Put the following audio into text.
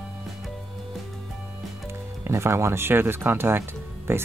And if I want to share this contact, basically